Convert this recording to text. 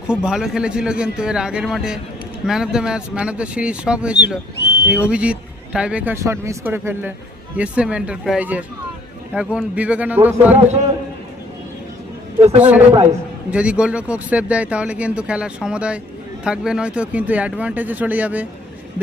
খুব ভালো খেলেছিল কিন্তু এর আগের মাঠে man of the match, man of the series সব হয়েছিল। এই অভিজিৎ tiebreaker shot miss করে ফেললেন SM এন্টারপ্রাইজের। এখন বিবেকানন্দ পার্ক যদি গোলরক্ষক সেভ দেয় তাহলে কিন্তু খেলার সমতায় থাকবে, নয়তো কিন্তু অ্যাডভান্টেজে চলে যাবে।